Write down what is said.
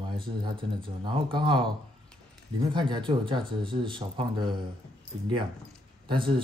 还是它真的只有？然后刚好里面看起来最有价值的是小胖的银亮，但是。